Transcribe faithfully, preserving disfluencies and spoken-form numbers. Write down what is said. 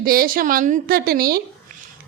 దేశమంతటిని.